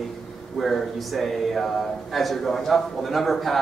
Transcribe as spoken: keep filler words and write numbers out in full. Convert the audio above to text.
Where you say, uh, as you're going up, well, the number of paths